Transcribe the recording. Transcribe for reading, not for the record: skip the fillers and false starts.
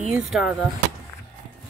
Used all the